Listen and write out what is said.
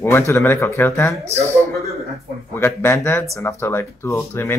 We went to the medical care tent. We got band-aids, and after like 2 or 3 minutes.